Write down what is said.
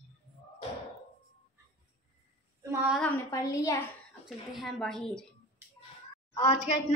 नमाज हमने पढ़ लिया है, अब चलते हैं बाहर। आज का इतना।